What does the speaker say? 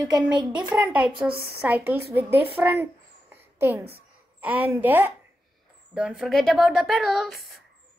You can make different types of cycles with different things. And don't forget about the pedals.